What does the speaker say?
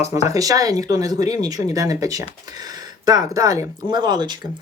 Класно захищає, ніхто не згорів, нічого ніде не пече. Так, далі, умивалочки.